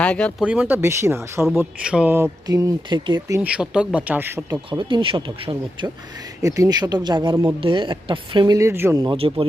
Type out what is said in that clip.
জায়গার পরিমাণটা বেশি না, সর্বোচ্চ 3 থেকে 3 শতক বা 4 শতক হবে, 3 শতক সর্বোচ্চ। এই 3 শতক জায়গার মধ্যে একটা ফ্যামিলির জন্য যে